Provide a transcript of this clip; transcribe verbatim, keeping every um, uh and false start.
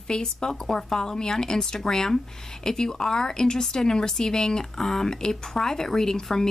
Facebook or follow me on Instagram. If you are interested in receiving um, a private reading from me,